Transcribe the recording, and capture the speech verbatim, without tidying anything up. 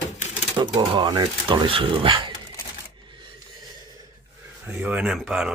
No kohaa nyt olisi hyvä. Ei oo enempää.